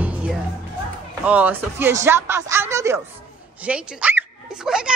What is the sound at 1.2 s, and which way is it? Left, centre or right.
Speech, centre.